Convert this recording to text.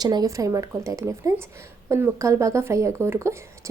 ಚೆನ್ನಾಗಿ ಫ್ರೈ ಮಾಡ್ಕೊತಾ ಇದ್ದೀನಿ ಫ್ರೆಂಡ್ಸ್. ಒಂದು ಮುಕ್ಕಾಲು ಭಾಗ ಫ್ರೈ ಆಗೋವರೆಗೂ.